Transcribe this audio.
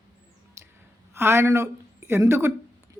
ఆయనను ఎందుకు